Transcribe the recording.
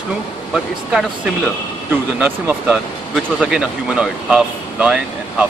But it's kind of similar to the Narasimha Avatar, which was again a humanoid, half lion and half